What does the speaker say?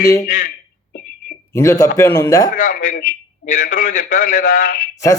ఇందులో తప్పేమన్నా ఉందా? మీరు ఇంటర్వ్యూలో చెప్పారా లేదా? సార్?